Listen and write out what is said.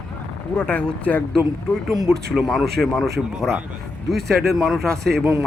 পুরোটাই হচ্ছে একদম টইটুম্বুর ছিল, মানুষে মানুষে ভরা, দুই সাইডের মানুষ আছে এবং।